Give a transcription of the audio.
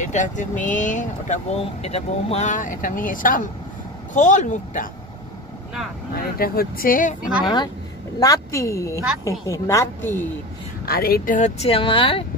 এটা হচ্ছে মেয়ে, ওটা বউ, এটা বৌমা, এটা মেয়ে, সব খোল মুখটা। আর এটা হচ্ছে আমার নাতি, নাতি। আর এটা হচ্ছে আমার।